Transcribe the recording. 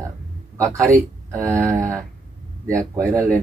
මොකක් හරි දෙයක් වෛරල්.